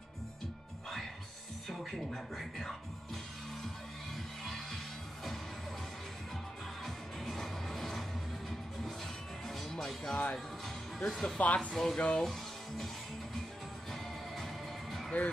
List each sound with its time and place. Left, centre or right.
1.7 s speech: centre
4.5 s music: centre
6.8 s music: centre
10.3 s speech: centre
11.3 s speech: left
11.7 s speech: centre
12.2 s music: centre